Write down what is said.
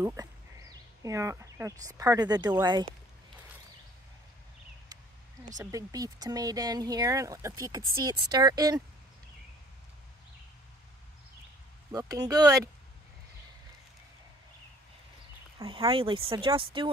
Yeah, that's part of the delay. There's a big beef tomato in here. I don't know if you could see it starting. Looking good. I highly suggest doing.